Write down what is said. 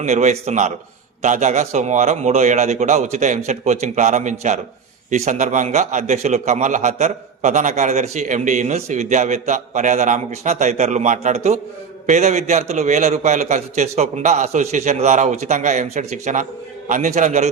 నిర్వహిస్తున్నారు. తాజాగా సోమవారం మూడో ఏడాది కూడా ఉచిత ఎంసెట్ కోచింగ్ ప్రారంభించారు. ఈ సందర్భంగా అధ్యక్షులు కమల్ హతర్, ప్రధాన కార్యదర్శి ఎండి యూనుస్, విద్యావేత్త పర్యాద రామకృష్ణ తదితరులు మాట్లాడుతూ పేద విద్యార్థులు వేల రూపాయలు ఖర్చు చేసుకోకుండా అసోసియేషన్ ద్వారా ఉచితంగా ఎంసెట్ శిక్షణ అందించడం జరుగుతుంది.